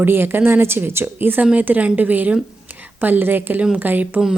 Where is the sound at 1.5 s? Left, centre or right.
Right.